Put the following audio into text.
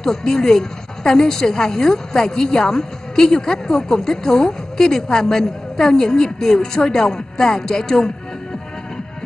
Thuật điêu luyện, tạo nên sự hài hước và dí dỏm, khiến du khách vô cùng thích thú khi được hòa mình vào những nhịp điệu sôi động và trẻ trung.